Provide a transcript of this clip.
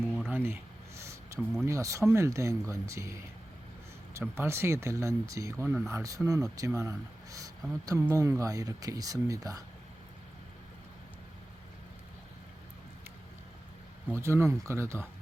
무하니 좀 무늬가 소멸된 건지 좀 발색이 될런지 이거는 알 수는 없지만 아무튼 뭔가 이렇게 있습니다. 모주는 그래도.